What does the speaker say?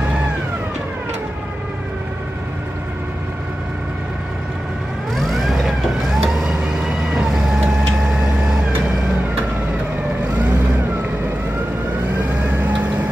(no speech)